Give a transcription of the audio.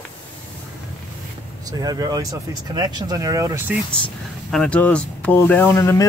So you have your ISOFIX connections on your outer seats, and it does pull down in the middle.